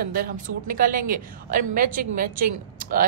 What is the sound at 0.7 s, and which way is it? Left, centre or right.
Speech, right.